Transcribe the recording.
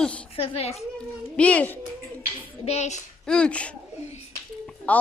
0 1 5 3.